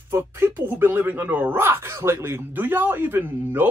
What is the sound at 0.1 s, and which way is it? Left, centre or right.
Speech, right.